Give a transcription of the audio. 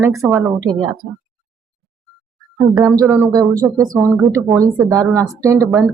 અનેક સવાલો ઉઠી રહ્યા છે. ગ્રામજનોનું કહેવું છે કે સોનગઢ પોલીસે દારૂના સ્ટેન્ડ બંધ.